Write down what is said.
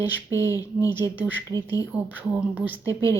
পেয়ে নিজের দুষ্কৃতি ও ভ্রম বুঝতে পেরে।